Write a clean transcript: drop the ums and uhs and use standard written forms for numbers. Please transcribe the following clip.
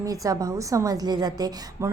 लक्ष्मीचा भाऊ समजले जाते. म्हणून.